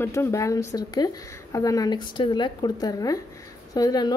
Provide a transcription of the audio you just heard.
மட்டும் பேலன்ஸ் இருக்குது, அதை நான் நெக்ஸ்ட் இதில் கொடுத்துட்றேன். ஸோ இதில்.